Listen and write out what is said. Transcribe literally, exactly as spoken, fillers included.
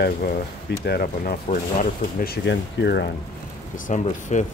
I've uh, beat that up enough. We're in Waterford, Michigan here on December fifth.